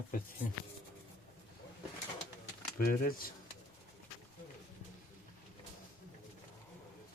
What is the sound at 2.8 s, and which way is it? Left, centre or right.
Speech, left.